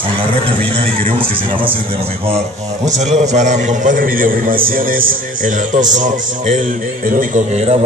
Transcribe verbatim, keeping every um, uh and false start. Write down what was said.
Con la recta final y queremos que se la pasen de lo mejor. Un saludo para mi compadre Videofilmaciones, el Latoso, el, el único que graba.